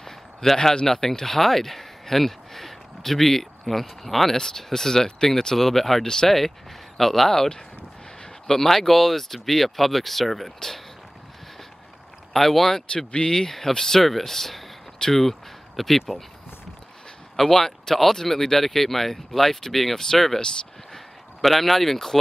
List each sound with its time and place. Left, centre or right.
0.0 s a sound: centre
0.8 s speech: centre
4.4 s speech: centre
6.0 s speech: centre
7.0 s speech: centre
8.5 s speech: centre
12.3 s speech: centre
12.9 s speech: left
13.3 s speech: centre
17.5 s speech: centre
21.4 s speech: centre